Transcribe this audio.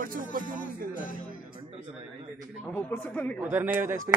ऊपर क्यों नहीं निकल जाते? हम ऊपर से ऊपर निकले। उतरने का भी तो।